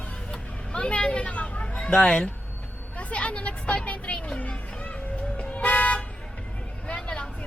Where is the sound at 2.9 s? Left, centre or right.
Left.